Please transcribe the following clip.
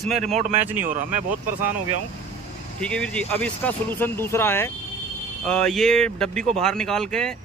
इसमें remote match नहीं हो रहा, मैं बहुत परेशान हो गया हूँ। ठीक है वीर जी, अब इसका सोल्यूशन दूसरा है, ये डब्बी को बाहर निकाल के।